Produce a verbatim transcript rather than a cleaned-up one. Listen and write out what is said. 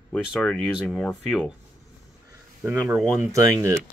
We started using more fuel. The number one thing that